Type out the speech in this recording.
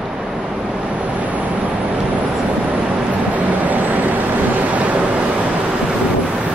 (no speech)